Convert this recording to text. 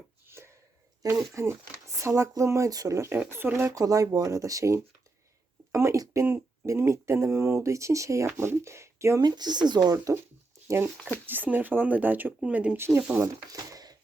Yani hani salaklığımaydı sorular. Evet, sorular kolay bu arada şeyin. Ama benim ilk denemem olduğu için şey yapmadım. Geometrisi zordu. Yani katı cisimleri falan da daha çok bilmediğim için yapamadım.